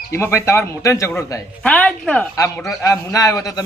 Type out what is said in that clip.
એમાં પછી તમારો મોટો ઝઘડો થાય. થાય જ ને. આ મોટો આ મુના આવ્યો તો તમે.